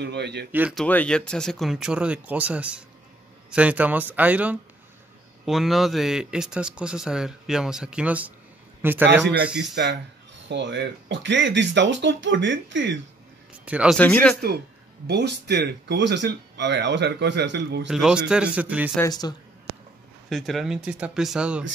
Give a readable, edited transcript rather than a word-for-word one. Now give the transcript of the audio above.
Turbo de jet. Y el tubo de jet se hace con un chorro de cosas. O sea, necesitamos iron. Uno de estas cosas, a ver, digamos, aquí nos necesitaríamos. Ah, sí, mira, aquí está. Joder. Ok, necesitamos componentes. O sea, mira. ¿Qué es esto? Booster. ¿Cómo se hace el...? A ver, vamos a ver cómo se hace el booster. El booster se utiliza esto. Literalmente está pesado.